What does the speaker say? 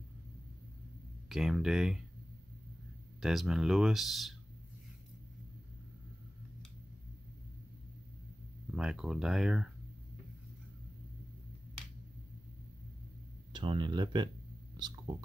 Game Day, Desmond Lewis, Michael Dyer, Tony Lippett, School.